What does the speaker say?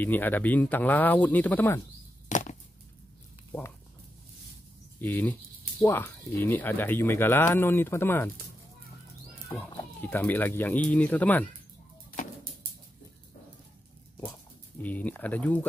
Ini ada bintang laut nih teman-teman. Wow. Ini, wah, ini ada hiu megalodon nih teman-teman. Wah, kita ambil lagi yang ini teman-teman. Wah, ini ada juga.